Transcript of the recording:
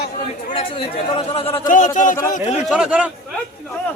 চলো চলো চলো চলো চলো চলো।